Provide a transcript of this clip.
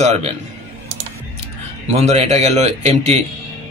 পারবেন। বন্ধুরা, এটা গেল এমটি।